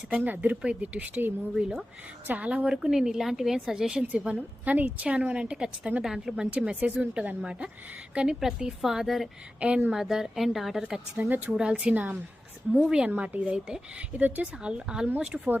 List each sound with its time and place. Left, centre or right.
0.1 s a woman's voice: right
1.5 s a woman's voice: centre
2.2 s a woman's voice: right
2.6 s a woman's voice: centre
6.0 s a woman's voice: centre
6.7 s a woman's voice: right; by 9.3 s centre
9.6 s a woman's voice: centre
9.9 s a woman's voice: centre
11.2 s speech: right
11.5 s a woman's voice: centre
14.2 s a woman's voice: right
14.6 s a woman's voice: centre